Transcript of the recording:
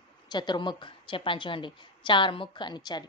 చతుర్ముఖ్ చెప్పాను చూడండి, చార్ముఖ్ అని ఇచ్చారు.